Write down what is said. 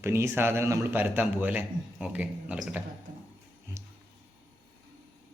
പിന്നെ ഈ സാധനം നമ്മൾ പരത്താൻ പോവാ അല്ലേ? ഓക്കെ, നടക്കട്ടെ. പരത്തണം.